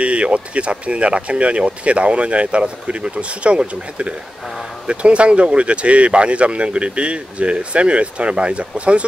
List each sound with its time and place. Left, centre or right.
0.0 s speech: right